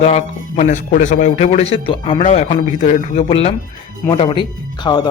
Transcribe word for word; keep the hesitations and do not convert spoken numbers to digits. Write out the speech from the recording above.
দাওয়া মানে করে সবাই উঠে পড়েছে। তো আমরাও এখন ভিতরে ঢুকে পড়লাম মোটামুটি খাওয়া দাওয়া।